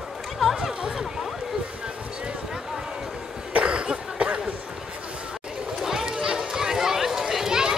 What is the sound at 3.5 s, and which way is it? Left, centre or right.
Cough, right.